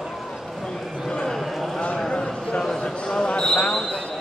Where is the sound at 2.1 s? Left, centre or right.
Left.